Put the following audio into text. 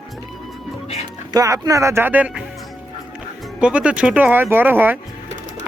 তো আপনারা যাদের কবুতর ছোট হয়, বড় হয়।